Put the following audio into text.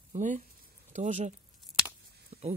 Мы тоже.